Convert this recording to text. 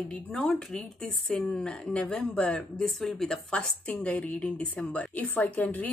Did not read this in November, this will be the first thing I read in December. If I can read